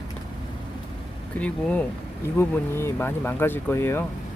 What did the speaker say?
그리고 이 부분이 많이 망가질 거예요.